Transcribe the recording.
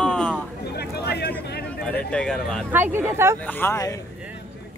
अरे टाइगर बात। हाय कीजिए सब। हाय।